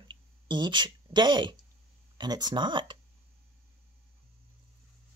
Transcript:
each day. And it's not.